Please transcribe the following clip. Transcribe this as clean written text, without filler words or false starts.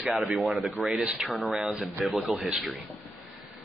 Got to be one of the greatest turnarounds in biblical history.